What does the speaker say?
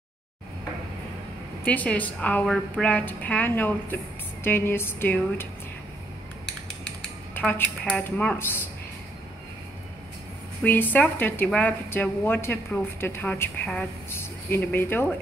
This is our black panel stainless steel touchpad mouse. We self-developed the waterproof touchpads in the middle.